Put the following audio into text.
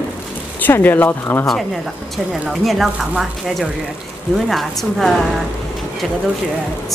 全这老汤了哈。全这老，年老汤嘛，也就是因为啥？从他这个都是。